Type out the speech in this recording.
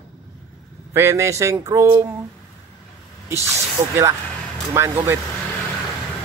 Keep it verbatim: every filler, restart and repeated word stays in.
Finishing chrome is oke lah, lumayan komplit.